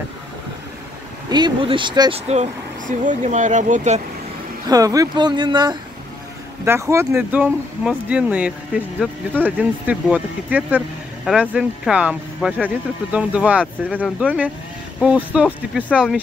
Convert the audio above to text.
И буду считать, что сегодня моя работа выполнена. Доходный дом Маздиных, 1911 год. Архитектор Розенкампф, Большая Дмитровка, дом 20. В этом доме Паустовский писал.